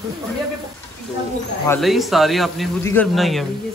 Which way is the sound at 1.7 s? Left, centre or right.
Centre.